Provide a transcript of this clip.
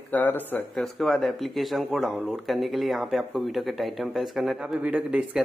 कर सकते हैं। उसके बाद एप्लीकेशन को डाउनलोड करने के लिए यहाँ पे आपको वीडियो के टाइटल प्रेस करना है। यहाँ पे वीडियो के डिस्क्रिप्शन।